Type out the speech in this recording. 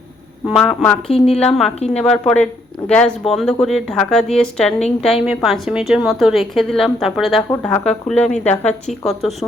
মাখিয়ে নিলাম। মাখিয়ে নেবার পরে গ্যাস বন্ধ করে ঢাকা দিয়ে স্ট্যান্ডিং টাইমে 5 মিনিটের মতো রেখে দিলাম। তারপরে দেখো ঢাকা খুলে আমি দেখাচ্ছি কত।